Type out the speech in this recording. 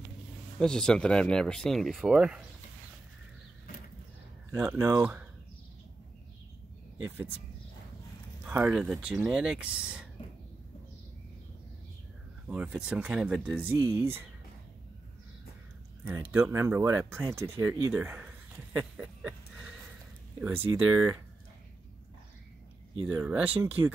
This is something I've never seen before. I don't know if it's part of the genetics or if it's some kind of a disease. And I don't remember what I planted here either. It was either Russian cucumber.